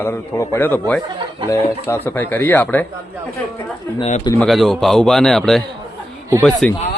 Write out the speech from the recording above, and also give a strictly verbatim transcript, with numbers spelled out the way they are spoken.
Colour થોડો પડ્યો તો ભોય, એટલે સાફ સફાઈ કરીએ આપણે. ને પેલી મકા જો ભાઉભા ને આપણે ભૂપતસિંહ.